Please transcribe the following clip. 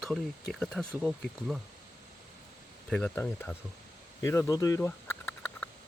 털이 깨끗할 수가 없겠구나. 배가 땅에 닿아서. 이리 와, 너도 이리 와.